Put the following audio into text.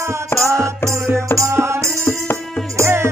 चातुर माली।